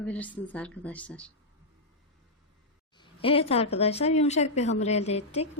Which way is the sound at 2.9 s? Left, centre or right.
Centre.